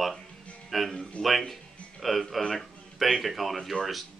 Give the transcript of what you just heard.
And link a bank account of yours.